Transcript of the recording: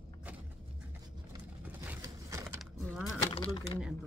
A lot of little green envelopes.